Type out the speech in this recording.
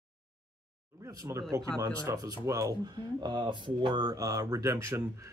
We have some other Really popular. Pokemon stuff as well for redemption.